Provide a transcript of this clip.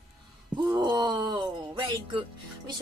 哇，very good。